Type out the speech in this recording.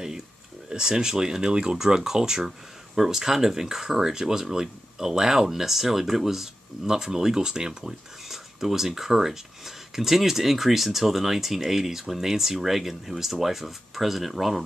Essentially an illegal drug culture where it was kind of encouraged. It wasn't really allowed necessarily, but it was not from a legal standpoint, but was encouraged. Continues to increase until the 1980s when Nancy Reagan, who was the wife of President Ronald